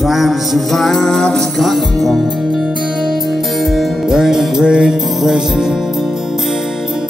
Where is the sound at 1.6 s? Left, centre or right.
Centre.